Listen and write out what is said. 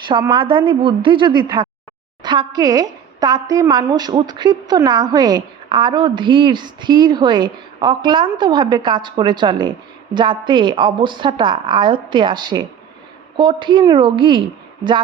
সমাধানী বুদ্ধি যদি থাকে, তাতে মানুষ উৎক্ষিপ্ত না হয়ে আরও ধীর স্থির হয়ে অক্লান্তভাবে কাজ করে চলে, যাতে অবস্থাটা আয়ত্তে আসে। কঠিন রোগী।